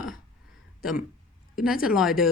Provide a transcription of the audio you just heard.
แต่น่าจะรอยเดิม